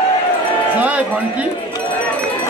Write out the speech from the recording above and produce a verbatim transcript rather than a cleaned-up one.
जय घन्टी।